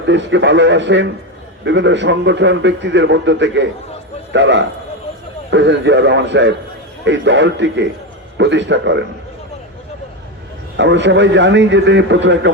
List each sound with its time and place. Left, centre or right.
0.0 s a man's voice: right
10.8 s a man's voice: right